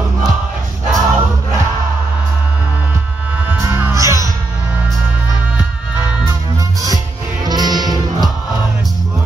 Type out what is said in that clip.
Ночь до утра.